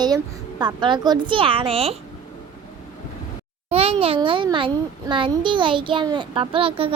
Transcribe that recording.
പപ്പടക്കുറിച്ചിയാണേ. അങ്ങനെ ഞങ്ങൾ മന്തി കഴിക്കാൻ പപ്പടമൊക്കെ.